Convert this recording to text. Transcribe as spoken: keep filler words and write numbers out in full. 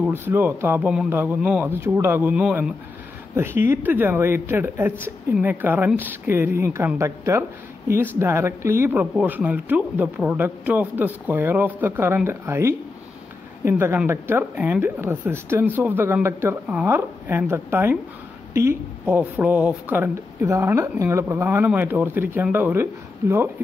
Joule's law. താപമുണ്ടാകുന്നു, അത് ചൂടാകുന്നു എന്ന്. The heat generated H in a current carrying conductor is directly proportional to the product of the square of the current I in the conductor and resistance of the conductor R and the time T of flow of current. ഇതാണ് നിങ്ങൾ പ്രധാനമായിട്ട് ഓർത്തിരിക്കേണ്ട ഒരു law.